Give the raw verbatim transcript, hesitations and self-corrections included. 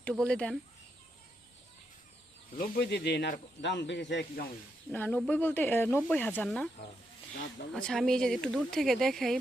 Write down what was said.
একটু বলে দেন। নব্বই দিয়ে দিন, আর দাম বেশি চাই কি দাম? না, নব্বই বলতে নব্বই হাজার না? আচ্ছা, আমি এই যে একটু দূর থেকে দেখাই।